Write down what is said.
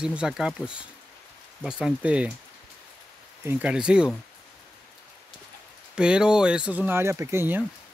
Decimos acá, pues bastante encarecido. Pero esto es una área pequeña.